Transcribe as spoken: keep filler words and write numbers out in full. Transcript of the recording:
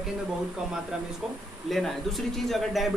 तो बहुत कम मात्रा में इसको लेना है। दूसरी चीज़, अगर डायबिटीज।